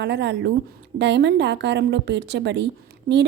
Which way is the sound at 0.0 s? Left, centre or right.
Right.